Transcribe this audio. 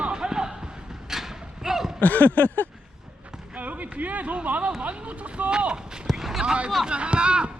야, 여기 뒤에 너무 많아, 많이 놓쳤어.